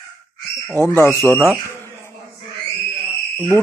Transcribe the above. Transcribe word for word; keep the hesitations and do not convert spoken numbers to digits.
Ondan sonra.